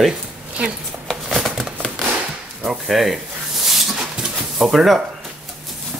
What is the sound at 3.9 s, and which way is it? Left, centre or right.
Dog, centre.